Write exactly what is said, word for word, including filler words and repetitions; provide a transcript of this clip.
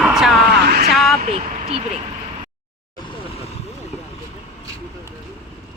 চা চা break, tea break.